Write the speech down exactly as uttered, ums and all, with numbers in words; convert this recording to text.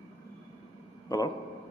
Hello?